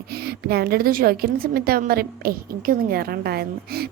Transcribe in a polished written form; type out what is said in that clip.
പിന്നെ അവന്റെ അടുത്ത് ചോദിക്കുന്ന സമയത്ത് അവൻ പറയും, ഏയ് എനിക്കൊന്നും കയറണ്ടായെന്ന്.